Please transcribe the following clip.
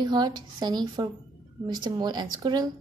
Hot, sunny for Mr. Mole and Squirrel.